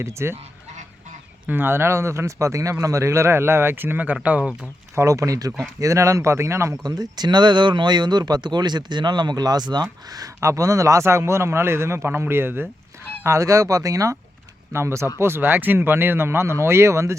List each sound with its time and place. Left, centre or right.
0.0 s speech: right
1.5 s speech: right
4.9 s speech: right
6.8 s speech: right
10.1 s speech: right
13.2 s speech: right
14.7 s speech: right